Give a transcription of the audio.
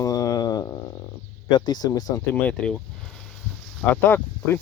5-7 см. А так, в принципі,